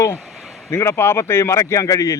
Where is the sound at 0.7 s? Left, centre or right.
Left.